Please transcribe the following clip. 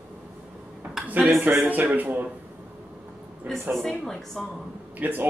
Said intro, you didn't say which one. It's the same like song. It's